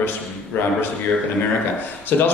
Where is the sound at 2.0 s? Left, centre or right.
Left.